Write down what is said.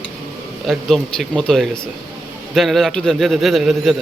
একদম ঠিক মতো হয়ে গেছে। দেন এটা একটু দেন, দিয়ে দেন, দিয়ে দেন, এটা দিয়ে দেন।